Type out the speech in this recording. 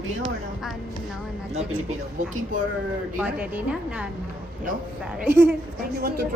Filipino or no? No, not yet. No Filipino. Booking for dinner? For the dinner? No. No? Sorry. If you want to